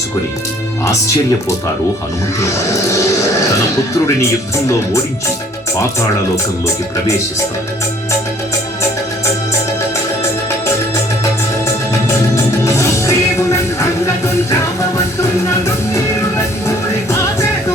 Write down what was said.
తెలుసుకుని ఆశ్చర్యపోతారు హనుమంతుల వారు. తన పుత్రుడిని యుద్ధంలో ఓడించి పాతాళలోకంలోకి ప్రవేశిస్తారు. సుగ్రీవునన్ అంగదున్ జాంబవంతున్.